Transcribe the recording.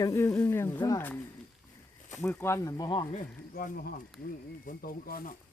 ยงอึ่งอึ่งเลี้ยงคน มือก้อนนั่นบ่ห้องนี่ก้อนบ่ห้องมือฝนตกมือก้อนเนาะ